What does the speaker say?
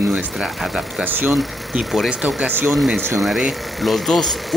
Nuestra adaptación y por esta ocasión mencionaré los dos.